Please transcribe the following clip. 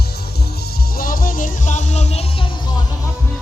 เราไม่เน้นตำเราเน้นเต้นก่อนนะครับ